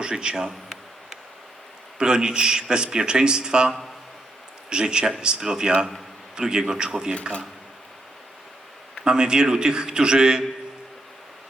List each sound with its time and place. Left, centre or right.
0.0 s a man's voice: right
2.0 s a man's voice: centre
9.0 s a man's voice: right